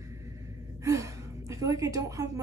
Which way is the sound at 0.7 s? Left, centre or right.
Centre.